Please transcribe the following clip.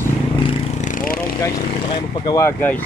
Morong guys, dito na kayo magpagawa guys.